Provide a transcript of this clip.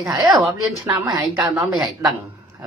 ថាអេរាប់លានឆ្នាំហើយឯងកើតដល់មិនឯងដឹង។